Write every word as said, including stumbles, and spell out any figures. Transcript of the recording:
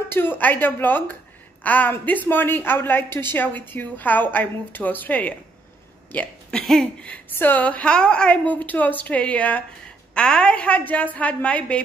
To Idah Vlog. Um, this morning I would like to share with you how I moved to Australia. Yeah. So how I moved to Australia, I had just had my baby.